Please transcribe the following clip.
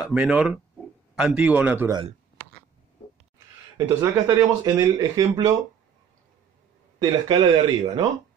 Menor antigua o natural. Entonces acá estaríamos en el ejemplo de la escala de arriba, ¿no?